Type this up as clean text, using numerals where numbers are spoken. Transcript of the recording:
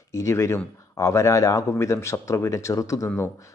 ഇരുവരും അവരാലാകും വിധം ശത്രുവിനെ ചെറുത്തുനിന്നു.